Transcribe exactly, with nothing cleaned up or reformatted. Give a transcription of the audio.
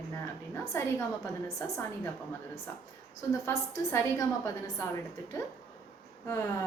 என்ன அப்படின்னா சரிகம பதனிசா சானிதப்ப மதுரசா. ஸோ இந்த ஃபஸ்ட்டு சரிகம பதனிசாவை எடுத்துட்டு.